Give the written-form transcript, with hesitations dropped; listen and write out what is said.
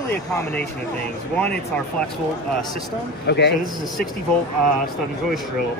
Really a combination of things. One, it's our FlexVolt system. Okay. So this is a 60-volt stud and joist drill.